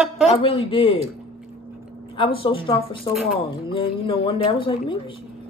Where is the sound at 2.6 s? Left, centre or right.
Centre.